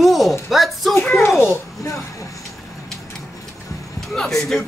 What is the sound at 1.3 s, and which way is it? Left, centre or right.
Speech, left.